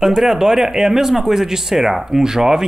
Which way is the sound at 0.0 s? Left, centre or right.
Centre.